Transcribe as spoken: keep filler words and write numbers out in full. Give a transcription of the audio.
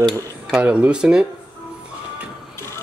How to loosen it.